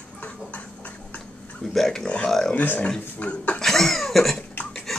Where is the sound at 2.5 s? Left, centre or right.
Left.